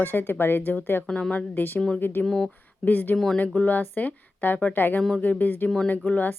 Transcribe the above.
বসাইতে পারি। যেহেতু এখন আমার দেশি মুরগির ডিমও বীজ ডিমও অনেকগুলো আছে, তারপর টাইগার মুরগির বীজ ডিম অনেকগুলো আছে।